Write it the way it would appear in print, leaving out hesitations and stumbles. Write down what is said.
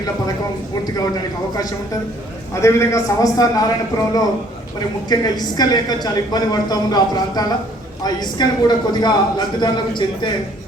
పథకం పూర్తి కావడానికి అవకాశం ఉంటుంది. అదేవిధంగా సంస్థ నారాయణపురంలో మరి ముఖ్యంగా ఇసుక లేక చాలా ఇబ్బంది పడుతూ ఉంది ఆ ప్రాంతాల. ఆ ఇసుకను కూడా కొద్దిగా లబ్ధిదారులకు చెందితే.